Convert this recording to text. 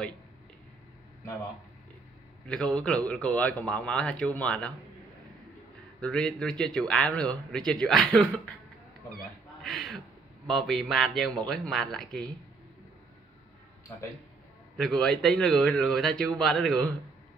ណាបង លោកគ្រូឲ្យកំងមកថាជូរមាត់ហ៎រសជាតិជូរអែមលោករសជាតិជូរអែម មកពីម៉ាតយើងមកឯងម៉ាតឡាក់គី អត់ទេ លោកគ្រូអីទិញលោកគ្រូថាជូរមាត់លោកគ្រូ។